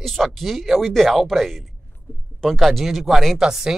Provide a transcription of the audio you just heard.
Isso aqui é o ideal para ele. Pancadinha de 40 a 100.